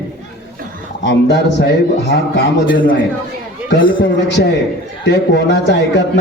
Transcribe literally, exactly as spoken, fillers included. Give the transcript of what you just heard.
आमदार साहेब हा कामधेनू आहे, कल्पवृक्ष आहे, ते कोणाचं ऐकत नाही.